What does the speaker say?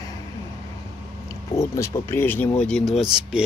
Плотность по-прежнему 1,25.